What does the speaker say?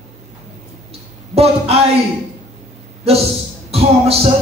But I just calm myself.